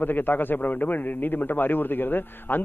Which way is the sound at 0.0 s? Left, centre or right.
Left.